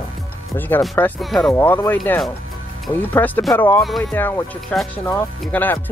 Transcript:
But you're gonna press the pedal all the way down. When you press the pedal all the way down with your traction off, you're gonna have too